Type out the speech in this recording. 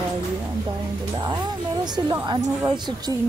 Ang dami nila. Ah, meron silang ano, white zucchini.